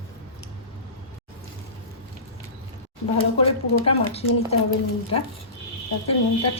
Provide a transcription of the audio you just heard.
ভালো করে পুরোটা মাখিয়ে নিতে হবে নুনটা, যাতে নুনটা।